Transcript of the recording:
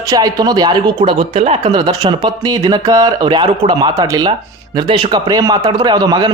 ಚರ್ಚೆ ಆಯ್ತು ಅನ್ನೋದು ಯಾರಿಗೂ ಕೂಡ ಗೊತ್ತಿಲ್ಲ. ಯಾಕಂದ್ರೆ ದರ್ಶನ್ ಪತ್ನಿ, ದಿನಕರ್ ಅವ್ರು ಯಾರು ಕೂಡ ಮಾತಾಡಲಿಲ್ಲ. ನಿರ್ದೇಶಕ ಪ್ರೇಮ್ ಮಾತಾಡಿದ್ರು, ಯಾವುದೋ ಮಗನ.